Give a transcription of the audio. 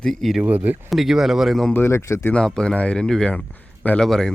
20 വണ്ടിക്ക് വില പറയുന്നത് 9,40,000 രൂപയാണ് വില പറയുന്നത്.